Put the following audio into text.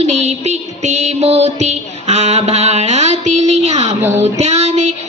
पिकती मोती, आभाळातील ह्या मोत्याने.